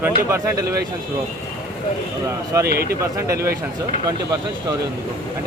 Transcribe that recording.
20% elevations bro, sorry, 80% elevations, 20% story ఉంది bro. అంటే.